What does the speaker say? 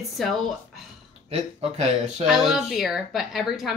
It's so... It says... I love beer, but every time